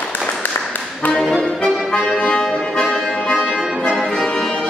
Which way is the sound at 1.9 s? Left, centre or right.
Left.